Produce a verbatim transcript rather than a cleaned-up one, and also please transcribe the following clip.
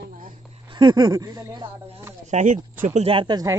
షాహిద్ చెప్పులు జాగ్రత్త షాహిద్.